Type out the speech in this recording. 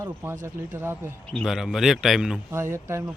સારું, 5-8 લીટર આપે. બરાબર, એક ટાઈમનું? હા, એક ટાઈમનું.